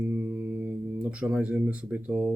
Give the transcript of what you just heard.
No, przeanalizujemy sobie to.